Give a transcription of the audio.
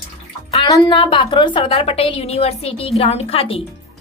આણંદના Bakrol Sardar Patel university ground ખાતે.